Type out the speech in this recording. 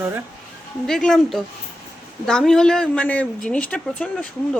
দেখলাম তো, দামি হলে মানে জিনিসটা প্রচন্ড সুন্দর।